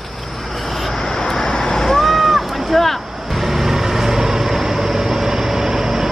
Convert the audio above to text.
Ngon chưa?